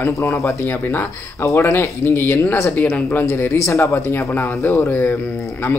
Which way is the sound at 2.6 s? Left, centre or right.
Left.